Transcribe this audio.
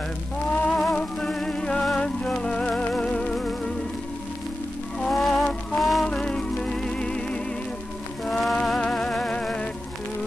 Of the Angelus are calling me back to.